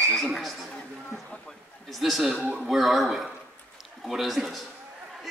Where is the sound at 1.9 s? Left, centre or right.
Centre.